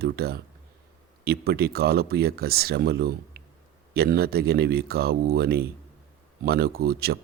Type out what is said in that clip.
ఎదుట ఇప్పటి కాలపు యొక్క శ్రమలు ఎన్నతగినవి కావు అని మనకు.